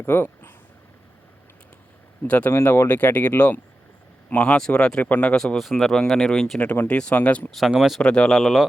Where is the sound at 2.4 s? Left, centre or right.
Left.